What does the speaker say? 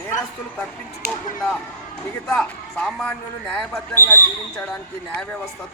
నేరస్తులు తప్పించుకోకుండా మిగతా సామాన్యులు న్యాయబద్ధంగా జీవించడానికి న్యాయ వ్యవస్థ.